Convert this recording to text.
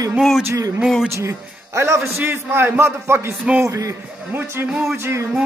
Muji, Muji. I love her, she's my motherfucking smoothie. Muji, Muji, Muji.